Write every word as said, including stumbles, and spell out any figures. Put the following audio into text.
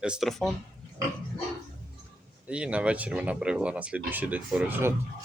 Естрофан. І на вечір вона привела на слідуючий день поросят.